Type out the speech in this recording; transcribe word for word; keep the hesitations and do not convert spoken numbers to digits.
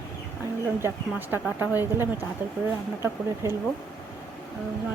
আমি বললাম যাক, মাছটা কাটা হয়ে গেলে আমি তাড়াতাড়ি করে রান্নাটা করে ফেলবো।